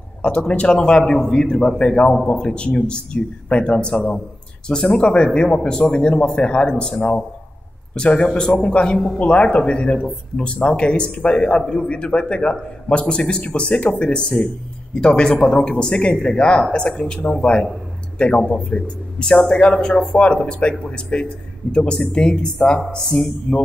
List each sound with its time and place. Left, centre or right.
0.2 s speech: left